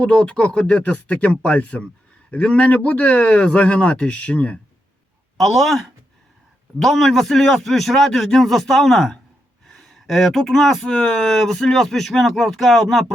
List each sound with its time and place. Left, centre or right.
0.0 s speech: centre
5.4 s speech: centre